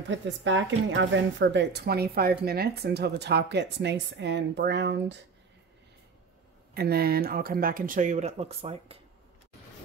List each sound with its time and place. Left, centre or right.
0.1 s speech: right
6.7 s speech: right